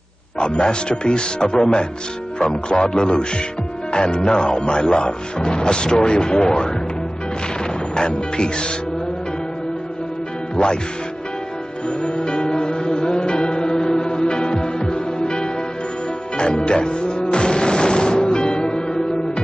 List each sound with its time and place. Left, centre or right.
0.4 s speech: left
7.9 s speech: left
10.5 s music: left
12.0 s music: left